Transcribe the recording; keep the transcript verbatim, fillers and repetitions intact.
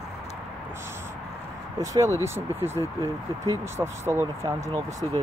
It's, it's fairly recent because the, the, the paint and stuff's still on the cans, and obviously the